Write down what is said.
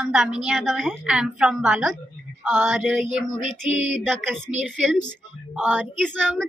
Damini Yadav है, I am from Balod और ये मूवी थी the Kashmir films. और इस